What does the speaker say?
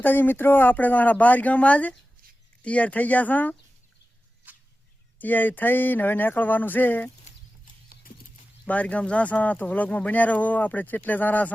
માતાજી મિત્રો, આપણે તમારા બાર ગામ આજ તૈયાર થઈ ગયા છે. તૈયારી થઈને હવે નીકળવાનું છે. બાર ગામ જાશે તો વ્લોગમાં બન્યા રહો. આપણે ચેટલે જારા.